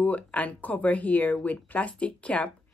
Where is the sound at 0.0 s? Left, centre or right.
Left.